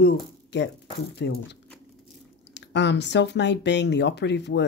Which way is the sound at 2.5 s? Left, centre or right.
Left.